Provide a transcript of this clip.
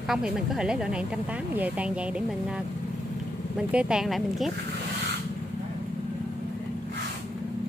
Không thì mình có thể lấy loại này 180 về tàn dày để mình kê tàn lại mình ghép.